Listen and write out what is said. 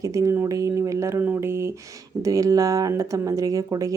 ಹಾಕಿದ್ದೀನಿ ನೋಡಿ, ನೀವೆಲ್ಲರೂ ನೋಡಿ. ಇದು ಎಲ್ಲ ಅಣ್ಣ ತಮ್ಮಂದಿರಿಗೆ ಕೊಡುಗೆ.